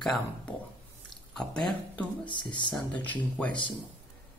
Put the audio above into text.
Campo aperto, 65esimo.